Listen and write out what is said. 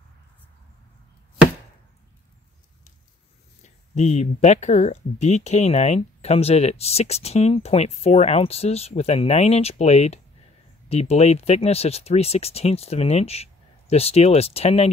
The Becker BK9 comes in at 16.4 ounces with a 9-inch blade. The blade thickness is 3/16 of an inch. The steel is 1090.